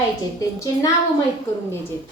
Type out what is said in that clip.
त्यांचे नाव माहीत करून घ्यायचे.